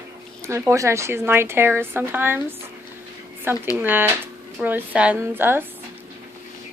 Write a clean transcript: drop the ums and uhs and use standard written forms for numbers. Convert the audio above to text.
Unfortunately, she has night terrors sometimes. Something that really saddens us.